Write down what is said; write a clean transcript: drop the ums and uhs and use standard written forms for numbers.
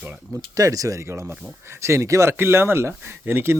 മുറ്റടിച്ച് വാരിക്കോളാൻ പറഞ്ഞു. പക്ഷേ എനിക്ക് വർക്കില്ല എന്നല്ല, എനിക്ക്.